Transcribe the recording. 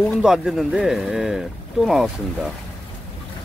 5분도 안 됐는데, 예, 또 나왔습니다.